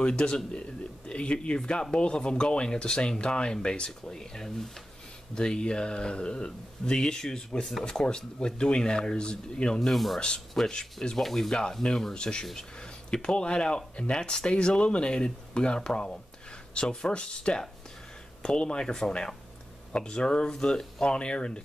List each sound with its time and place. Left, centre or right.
0.0 s speech: left
0.6 s a sound: left
2.0 s speech: left
3.6 s a sound: left
5.3 s speech: left
9.8 s speech: centre
10.1 s speech: left
11.1 s speech: centre